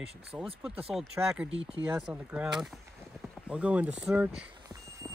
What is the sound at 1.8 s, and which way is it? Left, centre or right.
Speech, centre.